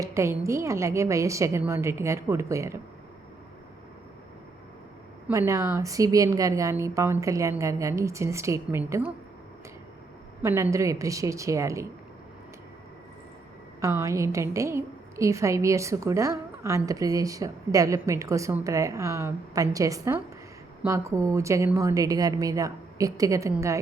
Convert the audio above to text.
అయింది. అలాగే వైఎస్ జగన్మోహన్ రెడ్డి గారు ఓడిపోయారు. మన సిబిఎన్ గారు కానీ పవన్ కళ్యాణ్ గారు కానీ ఇచ్చిన స్టేట్మెంటు మనందరూ అప్రిషియేట్ చేయాలి. ఏంటంటే ఈ 5 ఇయర్స్ కూడా ఆంధ్రప్రదేశ్ డెవలప్మెంట్ కోసం పనిచేస్తాం. మాకు జగన్మోహన్ రెడ్డి గారి మీద వ్యక్తిగతంగా.